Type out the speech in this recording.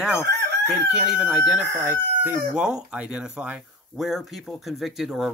Now, they can't even identify, they won't identify where people convicted or